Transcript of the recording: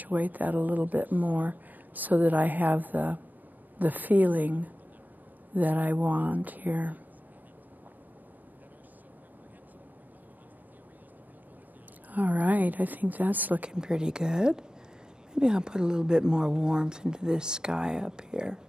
Accentuate that a little bit more so that I have the feeling that I want here. All right, I think that's looking pretty good. Maybe I'll put a little bit more warmth into this sky up here.